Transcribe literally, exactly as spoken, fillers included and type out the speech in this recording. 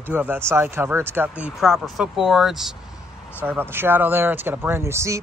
I do have that side cover. It's got the proper footboards. Sorry about the shadow there. It's got a brand new seat.